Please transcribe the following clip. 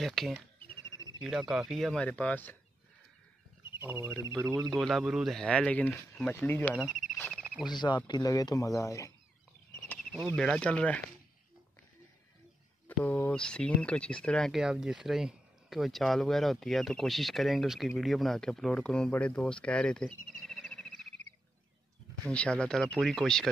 रखे हैं, कीड़ा काफ़ी है हमारे पास और बरूद गोला बरूद है, लेकिन मछली जो है ना उस हिसाब की लगे तो मज़ा आए। वो बेड़ा चल रहा है। तो सीन कुछ इस तरह के आप जिस तरह ही कोई चाल वगैरह होती है तो कोशिश करेंगे उसकी वीडियो बना के अपलोड करूँ। बड़े दोस्त कह रहे थे, इंशाअल्लाह ताला पूरी कोशिश।